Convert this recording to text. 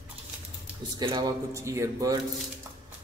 उसके अलावा कुछ ईयरबड्स।